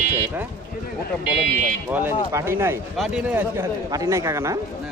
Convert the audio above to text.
এটা ওটা বলেনি ভাই। বলেনি, পার্টি নাই? পার্টি নেই আজকে হাটে। পার্টি নাই কাকা না?